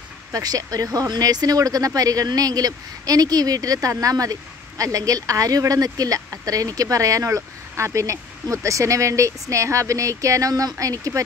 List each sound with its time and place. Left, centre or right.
0.3 s speech: right